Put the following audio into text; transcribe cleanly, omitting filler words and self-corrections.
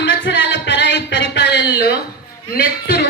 సంవత్సరాల పరాయి పరిపాలనలో నెత్తురు.